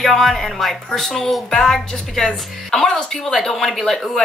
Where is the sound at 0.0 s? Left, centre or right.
Centre.